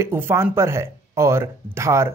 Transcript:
उफान पर है और धार।